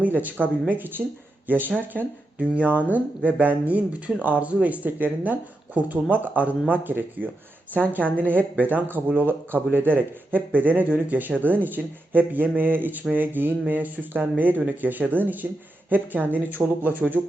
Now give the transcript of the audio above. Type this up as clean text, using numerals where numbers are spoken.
Çıkabilmek için yaşarken dünyanın ve benliğin bütün arzu ve isteklerinden kurtulmak, arınmak gerekiyor. Sen kendini hep beden kabul ederek, hep bedene dönük yaşadığın için, hep yemeye, içmeye, giyinmeye, süslenmeye dönük yaşadığın için, hep kendini çolukla çocukla